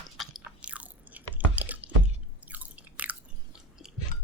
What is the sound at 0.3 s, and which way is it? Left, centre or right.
Chewing, centre.